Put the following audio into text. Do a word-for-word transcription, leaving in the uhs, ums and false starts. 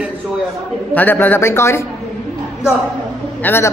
Lại đập, lại đập anh coi đi. Em lại đập.